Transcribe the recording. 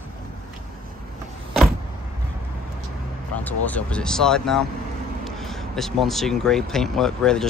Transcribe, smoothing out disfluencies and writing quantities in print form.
Round towards the opposite side now. This monsoon grey paintwork really does